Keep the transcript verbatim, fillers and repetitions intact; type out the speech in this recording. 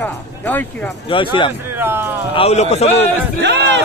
ଜୟ ଶ୍ରୀରାମ। ଜୟ ଶ୍ରୀରାମ। ଆଉ ଲୋକ ସବୁ।